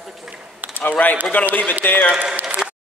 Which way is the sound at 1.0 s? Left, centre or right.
Left.